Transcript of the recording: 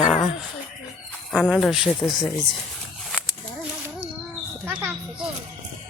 আনারস হইতেছে এই যে।